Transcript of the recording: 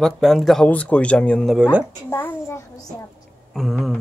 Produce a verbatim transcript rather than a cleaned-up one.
Bak ben bir de havuz koyacağım yanına böyle. Ben de havuz yaptım. Hmm.